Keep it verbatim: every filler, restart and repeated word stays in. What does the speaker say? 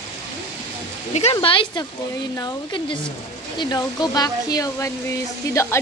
We can buy stuff there, you know. We can just, you know, go back here when we see the.